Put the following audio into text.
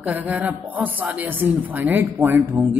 कह रहा बहुत सारे ऐसे इनफाइनाइट पॉइंट होंगे।